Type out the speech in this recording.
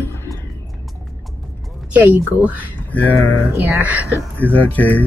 Here you go. Yeah. Yeah. It's okay.